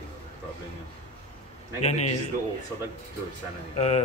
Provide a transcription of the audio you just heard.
Problem yox. Nə qədər gizli olsa da görsənir.